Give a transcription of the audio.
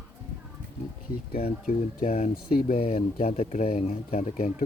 วิธีการจูนจานซีแบนจานตะแกรงฮะจานตะแกรงทุก